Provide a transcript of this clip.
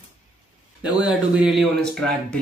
देखो यार, to be really honest, track.